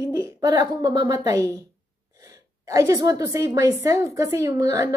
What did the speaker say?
Hindi, para akong mamamatay. I just want to save myself kasi yung mga anak.